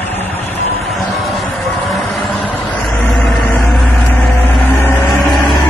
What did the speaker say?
(no speech)